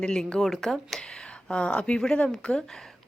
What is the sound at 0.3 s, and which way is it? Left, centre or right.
Speech, centre.